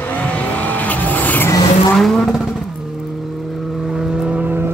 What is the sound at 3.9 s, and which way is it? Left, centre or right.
Vehicle, centre.